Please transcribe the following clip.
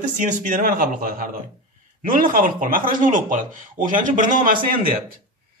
Sinus pi nimani qabul qiladi har doim? 0 ni qabul qilib qoladi. Mahraj 0 bo'lib qoladi. O'shaning uchun 1 ni olmasa n deyapti.